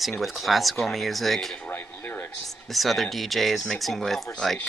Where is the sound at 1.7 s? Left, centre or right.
Left.